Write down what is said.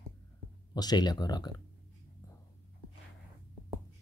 Australia को हराकर।